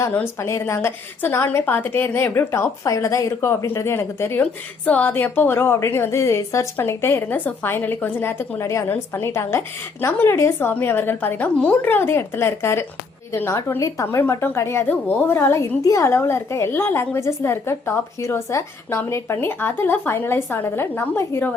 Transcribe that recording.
Announce பண்ணியிருந்தாங்க. So நானுமே பார்த்துட்டே இருந்தேன், எப்படியும் டாப் 5ல தான் இருக்கும் அப்படின்றது எனக்கு தெரியும். ஸோ அது எப்போ வரும் அப்படின்னு வந்து சர்ச் பண்ணிக்கிட்டே இருந்தேன். ஸோ ஃபைனலி கொஞ்ச நேரத்துக்கு முன்னாடி அனௌன்ஸ் பண்ணிட்டாங்க. நம்மளுடைய சுவாமி அவர்கள் பார்த்தீங்கன்னா 3வது இடத்துல இருக்காரு. இது not only Tamil மட்டும் கிடையாது, ஓவராலாக இந்திய அளவில் இருக்க எல்லா லாங்குவேஜஸில் இருக்க டாப் ஹீரோஸை நாமினேட் பண்ணி அதில் ஃபைனலைஸ் ஆனதில் நம்ம ஹீரோ.